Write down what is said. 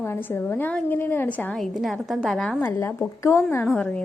കാണിച്ചത്? അപ്പോൾ ഞാൻ ഇങ്ങനെയാണ് കാണിച്ചത്. ആ ഇതിനർത്ഥം തരാമെന്നല്ല, പൊക്കോന്നാണ് പറഞ്ഞത്.